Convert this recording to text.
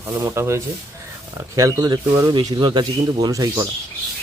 ভালো মোটা হয়েছে। আর খেয়াল করলে দেখতে পারবে বেশিরভাগ গাছই কিন্তু বনসাই করা।